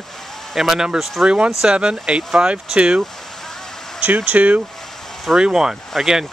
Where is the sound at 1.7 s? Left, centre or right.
Right.